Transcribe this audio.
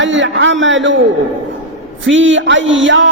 அல் அமலு ஃபீ.